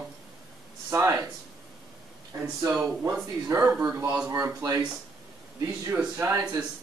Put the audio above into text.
Science. And so once these Nuremberg laws were in place, these Jewish scientists,